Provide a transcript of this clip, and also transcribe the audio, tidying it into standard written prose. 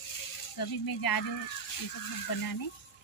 तो अभी मैं जा रही हूँ ये सब बनाने।